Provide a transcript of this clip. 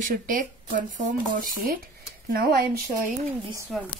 You should take one foam board sheet. Now I am showing this one.